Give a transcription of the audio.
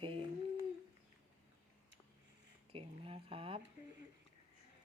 เก่ง เก่งมากครับ